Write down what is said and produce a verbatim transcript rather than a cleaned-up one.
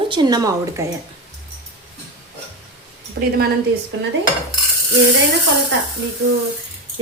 చిన్న మామిడికాయ. ఇప్పుడు ఇది మనం తీసుకున్నది ఏదైనా కొలత మీకు.